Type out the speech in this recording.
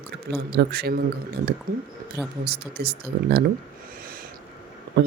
కృపలో అందరూ క్షేమంగా ఉన్నందుకు ప్రభు స్తుతిస్తూ ఉన్నాను.